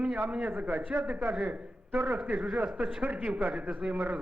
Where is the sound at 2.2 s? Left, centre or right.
Right.